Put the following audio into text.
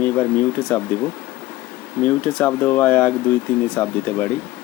এবার মিউটে চাপ দিব। মিউটে চাপ দেবো বা 1 2 3-এ চাপ দিতে পারি।